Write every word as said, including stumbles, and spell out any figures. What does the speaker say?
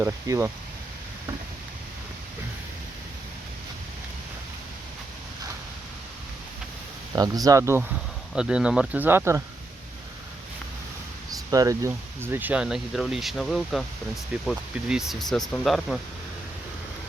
Тарахтіло. Так, ззаду один амортизатор. Спереду звичайна гідравлічна вилка. В принципі, по підвісці все стандартно.